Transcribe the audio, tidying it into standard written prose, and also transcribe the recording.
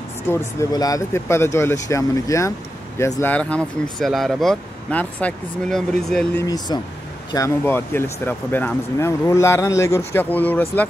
Скорость li bo'ladi. Tepada joylashgan buniki ham. Gazlari, hamma funksiyalari bor. Narxi 8 million 150 ming so'm. Kami bor, kelishtirib qilib beramiz buni ham. Rullarini регулировка qo'yaverasizlar.